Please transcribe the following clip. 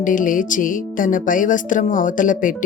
లేచి తన పై వస్త్రము అవతల పెట్టి.